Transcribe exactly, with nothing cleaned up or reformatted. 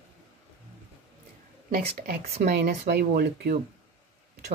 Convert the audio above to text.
Next x minus y whole cube.